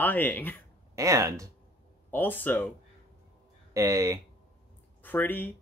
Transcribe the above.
Dying. And also a pretty.